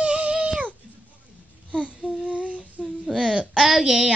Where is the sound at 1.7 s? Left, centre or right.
Right.